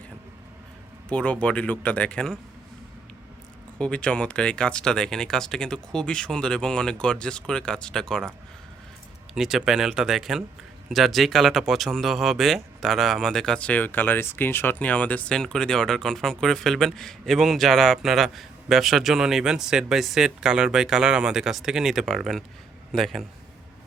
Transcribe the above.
পুরো বডি লুকটা দেখেন, খুবই চমৎকার। এই কাজটা দেখেন, এই কাজটা কিন্তু খুবই সুন্দর এবং অনেক গর্জিয়াস করে কাজটা করা। নিচে প্যানেলটা দেখেন, যার যেই কালারটা পছন্দ হবে তারা আমাদের কাছে ওই কালার স্ক্রিনশট নিয়ে আমাদের সেন্ড করে দিয়ে অর্ডার কনফার্ম করে ফেলবেন। এবং যারা আপনারা ব্যবসার জন্য নেবেন, set by set, colour by colour আমাদের কাছ থেকে নিতে পারবেন। দেখেন।